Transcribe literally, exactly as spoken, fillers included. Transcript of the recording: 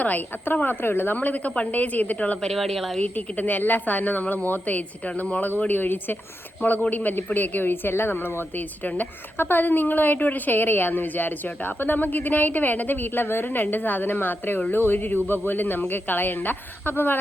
ആയി, അത്ര മാത്രമേ ഉള്ളൂ. നമ്മളിതൊക്കെ പണ്ടേ ചെയ്തിട്ടുള്ള പരിപാടികളാണ്. വീട്ടിൽ കിട്ടുന്ന എല്ലാ സാധനവും നമ്മൾ മുഖത്ത് തേച്ചിട്ടുണ്ട്. മുളക് പൊടി ഒഴിച്ച്, മുളക് പൊടിയും മല്ലിപ്പൊടിയൊക്കെ ഒഴിച്ച് എല്ലാം നമ്മൾ മുഖത്ത് തേച്ചിട്ടുണ്ട്. അപ്പോൾ അത് നിങ്ങളുമായിട്ട് ഇവിടെ ഷെയർ ചെയ്യാമെന്ന് വിചാരിച്ചു കേട്ടോ. അപ്പോൾ നമുക്ക് ഇതിനായിട്ട് വേണ്ടത് വീട്ടിലെ വെറും രണ്ട് സാധനം മാത്രമേ ഉള്ളൂ. ഒരു രൂപ പോലും നമുക്ക് കളയണ്ട. അപ്പോൾ.